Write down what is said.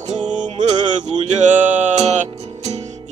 Έχουμε δουλειά.